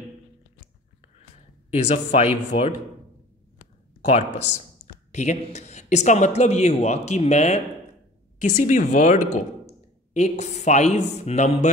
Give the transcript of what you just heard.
Is a 5 word corpus. ठीक है, इसका मतलब ये हुआ कि मैं किसी भी वर्ड को एक 5 नंबर